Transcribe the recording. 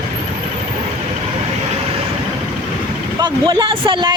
Pag wala sa